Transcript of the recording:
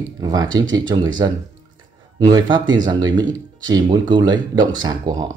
và chính trị cho người dân. Người Pháp tin rằng người Mỹ chỉ muốn cứu lấy động sản của họ.